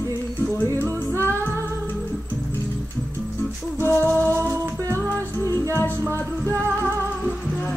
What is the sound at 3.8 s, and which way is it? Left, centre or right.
Music, left.